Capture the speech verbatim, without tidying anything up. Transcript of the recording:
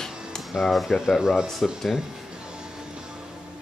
Uh, I've got that rod slipped in.